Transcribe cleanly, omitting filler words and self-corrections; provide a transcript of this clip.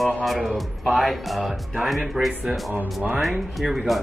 How to buy a diamond bracelet online. Here we got